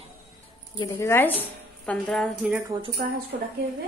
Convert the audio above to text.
ये देखिए guys 15 minute हो चुका है इसको ढके हुए।